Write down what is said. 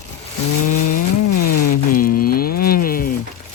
อืมหืม